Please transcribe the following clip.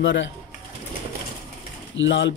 है, लाल।